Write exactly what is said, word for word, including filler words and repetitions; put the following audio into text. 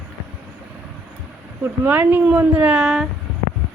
Good morning বন্ধুরা।